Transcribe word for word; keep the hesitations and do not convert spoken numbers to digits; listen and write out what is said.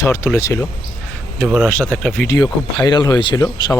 ঝড় তুলেছিল। যুবরাজ সাথে একটা ভিডিও খুব ভাইরাল হয়েছিল।